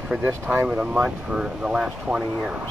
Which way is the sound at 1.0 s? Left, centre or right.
Centre.